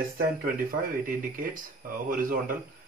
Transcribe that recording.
Less than 25, it indicates horizontal.